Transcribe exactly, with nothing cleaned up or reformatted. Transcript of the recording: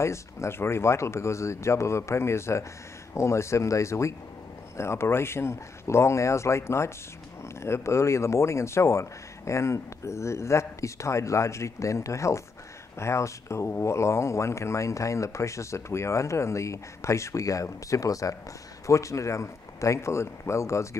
That's very vital because the job of a premier is uh, almost seven days a week uh, operation, long hours, late nights, up early in the morning and so on. And th- that is tied largely then to health. How long one can maintain the pressures that we are under and the pace we go. Simple as that. Fortunately, I'm thankful that, well, God's given